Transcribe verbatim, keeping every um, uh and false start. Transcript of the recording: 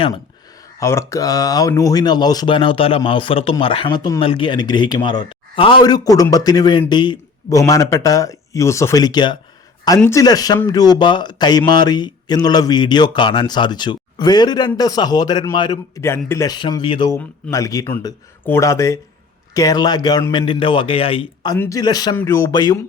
അവർക്ക് ആ നൂഹിന് അള്ളാഹു സുബ്ഹാനഹു വതആല മഗ്ഫിറത്തും മർഹമത്തും നൽകി അനുഗ്രഹിക്കുമാറാവട്ടെ. ആ ഒരു കുടുംബത്തിന് വേണ്ടി ബഹുമാനപ്പെട്ട യൂസഫ് അലിക്ക അഞ്ച് ലക്ഷം രൂപ കൈമാറി എന്നുള്ള വീഡിയോ കാണാൻ സാധിച്ചു. വേറെ രണ്ട് സഹോദരന്മാരും രണ്ട് ലക്ഷം വീതവും നൽകിയിട്ടുണ്ട്. കൂടാതെ കേരള ഗവൺമെൻറ്റിൻ്റെ വകയായി അഞ്ച് ലക്ഷം രൂപയും.